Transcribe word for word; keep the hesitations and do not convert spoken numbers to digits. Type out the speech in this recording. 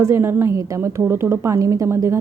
येणार नाही, त्यामुळे थोडं थोडं पाणी मी त्यामध्ये घातलं.